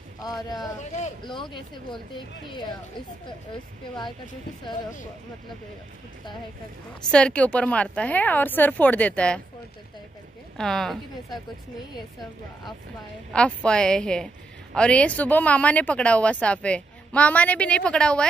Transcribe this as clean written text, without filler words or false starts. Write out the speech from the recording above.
और लोग ऐसे बोलते हैं कि इस पे वार करने से सर मतलब फुटता है करके। सर के ऊपर मारता है और सर फोड़ देता है। फोड़ देता है करके। हाँ। लेकिन ऐसा कुछ नहीं, ये सब अफवाहें है। अफवाहें है। और ये सुबह मामा ने पकड़ा हुआ सांप है, मामा ने भी नहीं पकड़ा हुआ है।